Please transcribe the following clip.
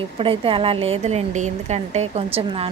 ఇప్పుడైతే అలా లేదులేండి, ఎందుకంటే కొంచెం.